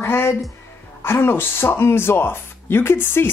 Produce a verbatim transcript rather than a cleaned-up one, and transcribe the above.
I don't know, something's off. You could see.